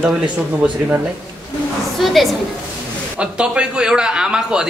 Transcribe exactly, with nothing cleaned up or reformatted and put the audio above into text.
तपाईँले सोध्नुभयो श्रीमानलाई? सोधे छैन। अनि तपाईँको एउटा आमाको।